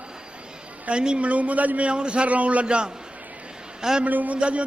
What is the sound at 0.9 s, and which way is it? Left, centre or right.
A man's voice, right.